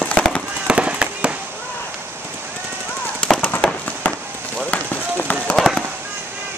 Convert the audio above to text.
Why doesn't this kid move on?